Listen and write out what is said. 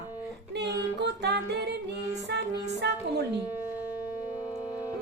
নেই কো তাদের নিসা নিসা কোমল নি।